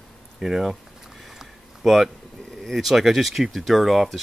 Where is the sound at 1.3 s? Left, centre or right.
Centre.